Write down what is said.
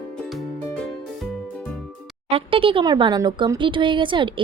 একটা কেক আমার বানানো কমপ্লিট হয়ে গেছে। আর